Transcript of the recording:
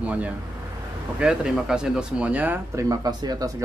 Semuanya. Oke, terima kasih untuk semuanya. Terima kasih atas segala